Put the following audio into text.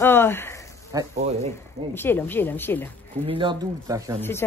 Oh. Mshelo, mshelo, mshelo. Kumila dul ta kanë.